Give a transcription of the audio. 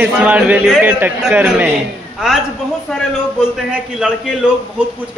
Smart value के टक्कर में। आज बहुत सारे लोग बोलते हैं कि लड़के लोग बहुत कुछ।